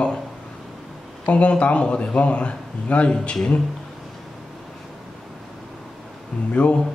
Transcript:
剛剛打磨嘅地方啊，而家完全唔要。